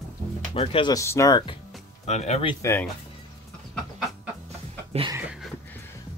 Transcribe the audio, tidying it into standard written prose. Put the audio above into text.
Mark has a snark on everything.